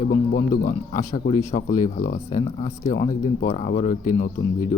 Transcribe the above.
এবং বন্ধুগণ, আশা করি সকলেই ভালো আছেন। আজকে অনেকদিন পর আবারও একটি নতুন ভিডিও।